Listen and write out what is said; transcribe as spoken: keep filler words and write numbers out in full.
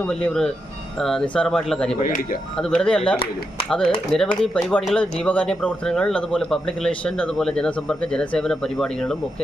വലിയൊരു ആ, നിസ്സാരമായിട്ടുള്ള കാര്യമല്ല. അത് വെറുതെ അല്ല. അത് നിരവധി പരിപാടികൾ, ജീവകാരുണ്യ പ്രവർത്തനങ്ങൾ, അതുപോലെ പബ്ലിക് റിലേഷൻ, അതുപോലെ ജനസമ്പർക്ക, ജനസേവന പരിപാടികളും ഒക്കെ.